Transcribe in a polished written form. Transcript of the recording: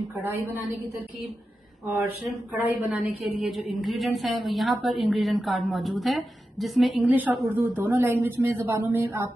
कढ़ाई बनाने की तरकीब और श्रिम्प कढ़ाई बनाने के लिए जो इंग्रेडिएंट्स हैं वो यहाँ पर इंग्रेडिएंट कार्ड मौजूद है, जिसमें इंग्लिश और उर्दू दोनों लैंग्वेज में, ज़बानों में आप।